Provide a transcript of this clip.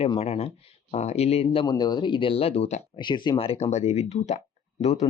ಮಾಡೋಣ. ಇಲ್ಲಿಂದ ಮುಂದೆ ಹೋದರೆ ಇದೆಲ್ಲ ದೂತ, ಶಿರಸಿ ಮಾರಿಕಾಂಬ ದೇವಿ ದೂತ. ದೂತ.